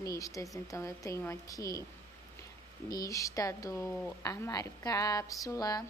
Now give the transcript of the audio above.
Listas, então eu tenho aqui lista do armário cápsula.